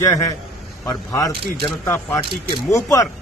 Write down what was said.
है और भारतीय जनता पार्टी के मुंह पर।